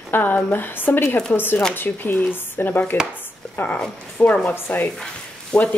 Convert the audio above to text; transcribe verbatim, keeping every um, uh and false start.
Um, somebody had posted on Two Peas in a Bucket's uh, forum website what the